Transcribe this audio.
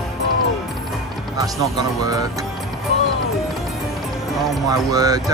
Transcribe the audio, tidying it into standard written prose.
That's not going to work. Oh my word.